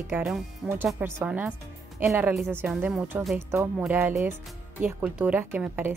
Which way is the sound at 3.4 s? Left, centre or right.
Right.